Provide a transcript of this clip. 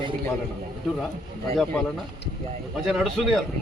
పాలన అంటుర్రా? ప్రజాపాలన మంచిగా నడుస్తుంది కదా.